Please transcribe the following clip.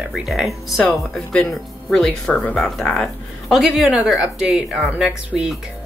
Every day. So I've been really firm about that. I'll give you another update next week.